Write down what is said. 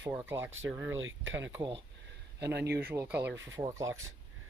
4 o'clocks. They're really kind of cool. An unusual color for 4 o'clocks.